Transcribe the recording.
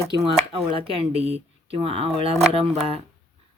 किंवा आवळा कँडी किंवा आवळा मुरंबा.